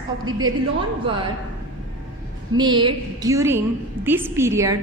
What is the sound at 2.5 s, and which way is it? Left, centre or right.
A woman's voice, centre.